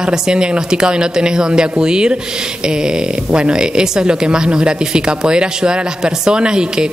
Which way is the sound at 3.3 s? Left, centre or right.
Right.